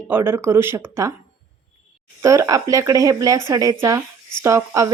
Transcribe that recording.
Order करू शकता. तर आपल्याकडे हे ब्लॅक साडीचा स्टॉक.